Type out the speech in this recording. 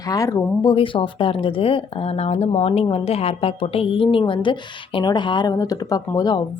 Hair ரொம்பவே சாஃப்டாக இருந்தது. நான் வந்து மார்னிங் வந்து ஹேர் பேக் போட்டேன். ஈவினிங் வந்து என்னோடய ஹேரை வந்து தொட்டு பார்க்கும்போது.